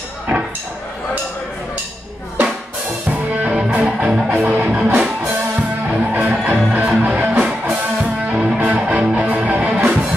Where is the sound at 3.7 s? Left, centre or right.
Right.